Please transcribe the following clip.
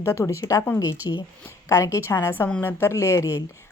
थोडीशी टाकून घ्यायची, कारण की छान असं मग नंतर लेअर येईल.